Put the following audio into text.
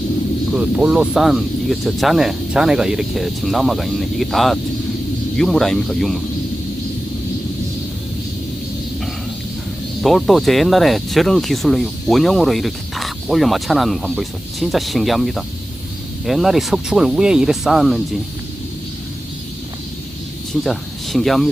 그 돌로 싼 이게 저 잔해가 이렇게 지금 남아가 있네. 이게 다 유물 아닙니까? 유물. 돌도 저 옛날에 저런 기술로 원형으로 이렇게 딱 올려 맞춰놨는 거 한번 보이소. 진짜 신기합니다. 옛날에 석축을 왜 이래 쌓았는지 진짜 신기합니다.